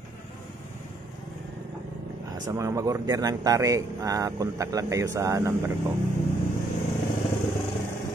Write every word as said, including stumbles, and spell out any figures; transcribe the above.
Ah, sa mga mag-order ng tari, ah, contact lang kayo sa number ko.